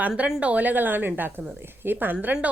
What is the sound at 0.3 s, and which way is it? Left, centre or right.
Speech, right.